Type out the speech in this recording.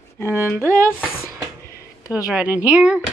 And then this goes right in here.